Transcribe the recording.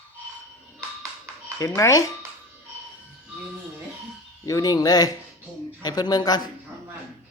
เห็นไหม อยู่นิ่งเลย อยู่นิ่งเลย ให้เพิ่นเมืองก่อน มัน